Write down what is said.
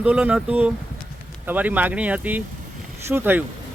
આંદોલન હતું, તમારી માગણી હતી, શું થયું?